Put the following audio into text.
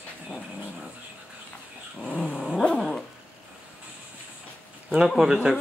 No powiedz, jak.